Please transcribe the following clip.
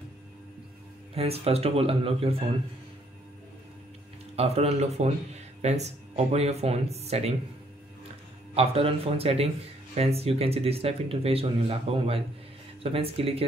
Friends, first of all, unlock your phone. After unlock phone, friends, open your phone setting. After on phone setting, friends, you can see this type interface on your Lava mobile. So friends, click here.